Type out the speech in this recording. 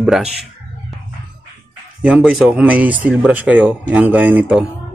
Brush. Yan boys, oh, kung may steel brush kayo, yan gaya nito.